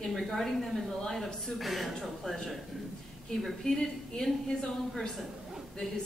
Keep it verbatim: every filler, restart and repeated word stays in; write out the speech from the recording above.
In regarding them in the light of supernatural pleasure. He repeated in his own person the